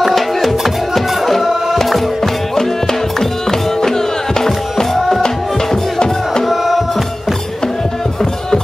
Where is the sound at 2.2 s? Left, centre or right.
Centre.